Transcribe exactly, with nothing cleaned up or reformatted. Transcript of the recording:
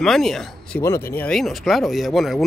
Alemania. Sí, bueno, tenía dinos, claro. Y bueno, algún